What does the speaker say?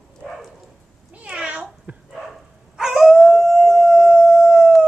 Meow.